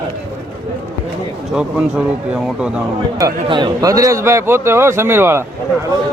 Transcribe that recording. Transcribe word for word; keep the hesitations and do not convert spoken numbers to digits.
ચોપનસો રૂપિયા મોટો દાણો. ભદ્રેશભાઈ પોતે હો, સમીર વાળા.